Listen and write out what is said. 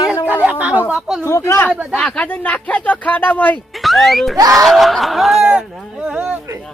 તારો બાપો લૂંટી છોકરા જાય બધા. આખા તો નાખ્યા તો ખાડામાં.